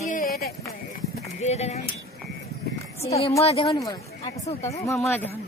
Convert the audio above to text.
ए मलाई देखाउनु, मलाई। आएको छ उताको। मलाई देखाउनु।